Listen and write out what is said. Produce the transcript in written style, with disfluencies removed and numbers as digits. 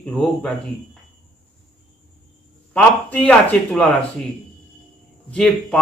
রোগ ব্যাধি প্রাপ্তি আছে তুলা রাশির, যে।